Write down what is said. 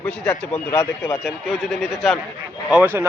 বেশি যাচ্ছে বন্ধুরা, দেখতে পাচ্ছেন। কেউ যদি নিতে চান অবশ্যই।